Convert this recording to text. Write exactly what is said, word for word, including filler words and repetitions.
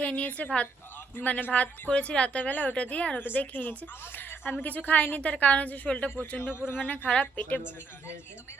খেয়ে নিয়েছে ভাত, মানে ভাত করেছি রাতেরবেলা ওটা দিয়ে, আর ওটা দিয়ে খেয়ে নিয়েছে। আমি কিছু খাইনি, তার কারণ হচ্ছে শরীরটা প্রচণ্ড পরিমাণে খারাপ, পেটে।